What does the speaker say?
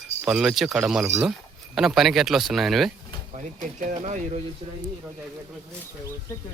పళ్ళు వచ్చి కడమలుపులు అన్న. పనికి ఎట్లా వస్తున్నాయి నువ్వు? పనికి ఎట్లేదన్నా, ఈ రోజు వచ్చినాయి, ఈ రోజు 5 గంటలు వచ్చినాయి, వస్తే.